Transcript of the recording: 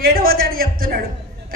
ఏడవదని చెప్తున్నాడు.